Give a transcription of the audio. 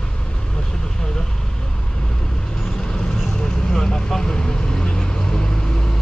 Вообще душной, да? Что, это.